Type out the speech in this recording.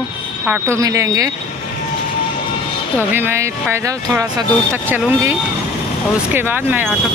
Auto मिलेंगे। तो अभी मैं पैदल थोड़ा सा दूर तक चलूँगी और उसके बाद मैं ऑटो।